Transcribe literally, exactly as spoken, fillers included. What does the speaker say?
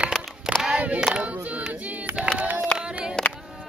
I belong to Jesus forever.